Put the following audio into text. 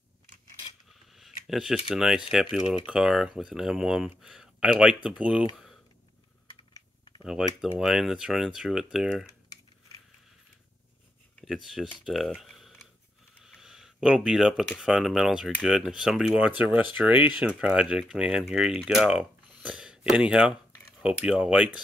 It's just a nice, happy little car with an emblem. I like the blue. I like the line that's running through it there. It's just a little beat up, but the fundamentals are good. And if somebody wants a restoration project, man, here you go. Anyhow, hope you all like,